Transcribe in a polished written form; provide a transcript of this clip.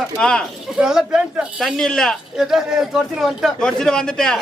நல்லா பேண்ட்டேன். தண்ணி இல்ல. ஏதோ தொடச்சுன்னு வந்துட்டேன். தொடச்சிட்டு வந்துட்டேன்.